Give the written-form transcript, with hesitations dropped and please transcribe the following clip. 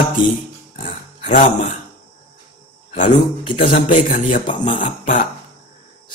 Hati, ramah. Lalu kita sampaikan, ya Pak, maaf Pak,